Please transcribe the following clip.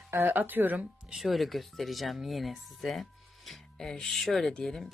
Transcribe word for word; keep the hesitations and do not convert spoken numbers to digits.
E, atıyorum şöyle göstereceğim yine size. E, şöyle diyelim.